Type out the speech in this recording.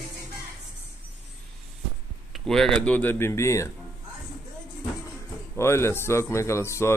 Escorregador da Bimbinha. Olha só como é que ela sobe.